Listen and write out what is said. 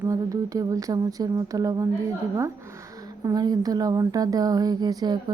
মতো 2 টেবিল চামচের মতো লবণ দিয়ে দিব। আমার কিন্তু লবণটা দেওয়া হয়ে গেছে। এখন।